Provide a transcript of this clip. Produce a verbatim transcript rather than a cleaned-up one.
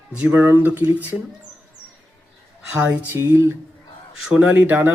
জীবনানন্দ কি লিখছেন? হায় চিল, সোনালি ডানা।